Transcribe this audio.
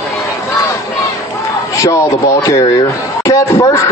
Shaw, the ball carrier. Cat first.